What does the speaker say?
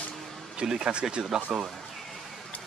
ជូលីខាងស្គីជាទឹកដោះគោ។